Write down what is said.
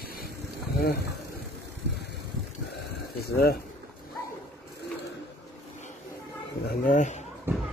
За. هنا.